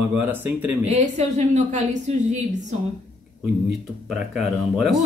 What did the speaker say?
Agora sem tremer. Esse é o Gymnocalycium Gibson. Bonito pra caramba, olha